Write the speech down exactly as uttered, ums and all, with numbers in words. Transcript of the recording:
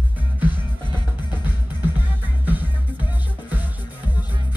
(no speech)